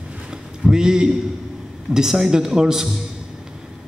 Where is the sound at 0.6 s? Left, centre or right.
Centre.